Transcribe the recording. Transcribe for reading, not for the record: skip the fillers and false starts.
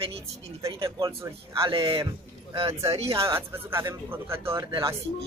Veniți din diferite colțuri ale țării. Ați văzut că avem producători de la Sibiu.